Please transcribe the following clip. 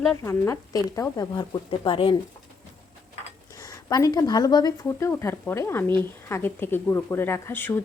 রান্নার তেলটাও ব্যবহার করতে পারেন। পানিটা ভালোভাবে ফুটে ওঠার পরে আমি আগের থেকে গুঁড়ো করে রাখা সুজি।